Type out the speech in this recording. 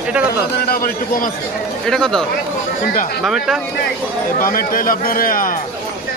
এটা কত? এটা আবার একটু কম আছে। এটা কত? কোনটা? বামেরটা? বামেরটা হলো আপনার।